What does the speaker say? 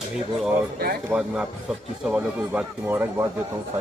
और उसके बाद मैं आप सब चीज़ वालों को इस बात की मुबारकबाद देता हूँ।